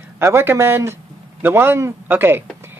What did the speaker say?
I recommend the one, okay.